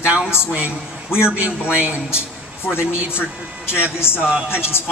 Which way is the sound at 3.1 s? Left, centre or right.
Left.